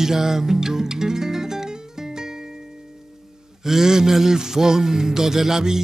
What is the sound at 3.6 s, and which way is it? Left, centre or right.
Music, centre.